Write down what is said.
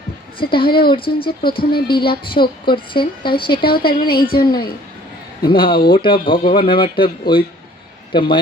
আচ্ছা, তাহলে অর্জুন যে প্রথমে বিলাপ শোক করছেন, তাহলে সেটাও তার মানে এই জন্যই? না, ওটা ভগবান আমার একটা ওইটা।